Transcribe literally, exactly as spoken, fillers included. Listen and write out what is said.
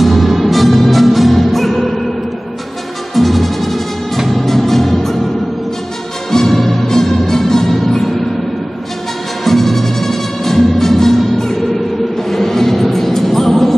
(no speech)